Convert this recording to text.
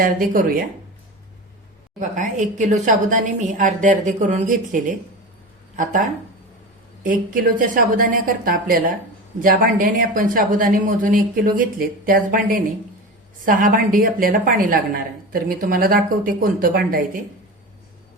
अर्धे करूया. बघा, 1 किलो साबुदाणे मी अर्धे अर्धे करून घेतलेले. आता 1 किलोच्या साबुदाण्याकरता आपल्याला ज्या भांड्याने आपण साबुदाणे मोजून 1 किलो घेतले, त्याच भांड्याने 6 भांडी आपल्याला पाणी लागणार आहे. तर मी तुम्हाला दाखवते कोणतं भांडं आहे ते.